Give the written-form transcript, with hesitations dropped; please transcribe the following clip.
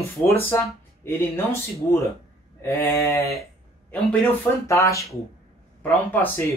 Força, ele não segura. É um pneu fantástico para um passeio.